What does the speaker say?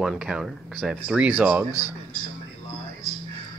One counter, because I have 3 Zoggs.